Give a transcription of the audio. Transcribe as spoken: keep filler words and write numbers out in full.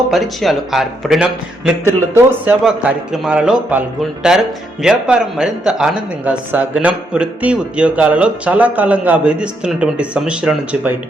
పరిచయాలు ఏర్పడడం, మిత్రులతో సేవా కార్యక్రమాలలో పాల్గొంటారు. వ్యాపారం మరింత ఆనందంగా సాగనం. వృత్తి ఉద్యోగాలలో చాలా కాలంగా వేధిస్తున్నటువంటి సమస్యల నుంచి బయట.